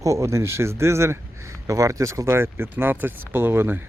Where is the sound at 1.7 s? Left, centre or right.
Right.